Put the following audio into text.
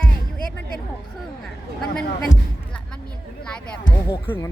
US มันเป็น6ครึ่งอ่ะ มันมีหลายแบบ โอ้6ครึ่งมัน